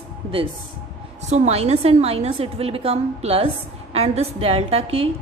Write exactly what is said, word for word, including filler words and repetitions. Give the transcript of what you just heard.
This. So minus and minus, it will become plus, and this delta K.